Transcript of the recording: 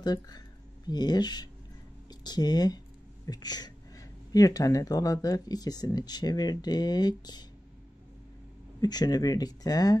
1, 2, 3. Bir tane doladık, ikisini çevirdik. Üçünü birlikte.